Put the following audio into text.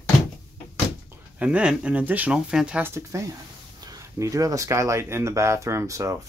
And then an additional fantastic fan. And you do have a skylight in the bathroom, so if